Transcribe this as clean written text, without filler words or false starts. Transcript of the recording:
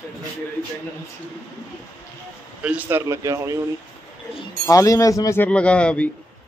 फिर सिर लग गया होनी होनी। हाल ही में इसमें सिर लगा है अभी।